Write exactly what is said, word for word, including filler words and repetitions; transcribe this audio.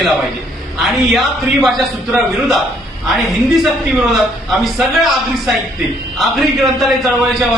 पाहिजे. आणि या त्रिभाषा सूत्राविरोधात आणि हिंदी सक्ती विरोधात आम्ही सगळ्या आगरी साहित्य, आगरी ग्रंथालय चळवळीच्या.